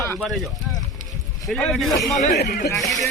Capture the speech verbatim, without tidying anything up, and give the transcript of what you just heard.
ઉભા રહેજો.